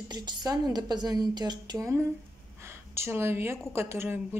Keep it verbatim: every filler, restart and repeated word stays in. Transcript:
Три часа надо позвонить Артему, человеку, который будет.